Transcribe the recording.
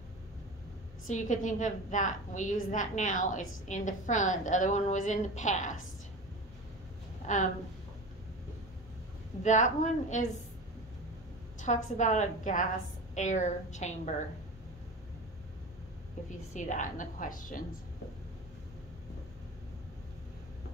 So you could think of that, we use that now, it's in the front, the other one was in the past. That one talks about a gas air chamber, if you see that in the questions.